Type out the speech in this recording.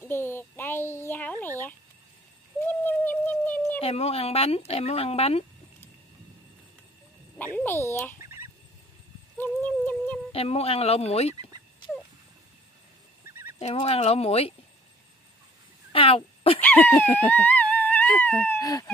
Được, đây dưa hấu nè. Nhâm nhâm nhâm nhâm nhâm nhâm. Em muốn ăn bánh, em muốn ăn bánh. Bánh nè. Nhâm nhâm nhâm nhâm. Em muốn ăn lỗ mũi. Em muốn ăn lỗ mũi. Ao.